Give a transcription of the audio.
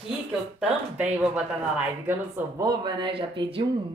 Que eu também vou botar na live, que eu não sou boba, né? Já perdi um